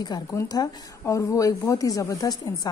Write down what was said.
कारकुन था और वो एक बहुत ही ज़बरदस्त इंसान।